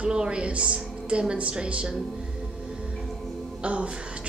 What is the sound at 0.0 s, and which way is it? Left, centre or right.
A woman's voice, centre.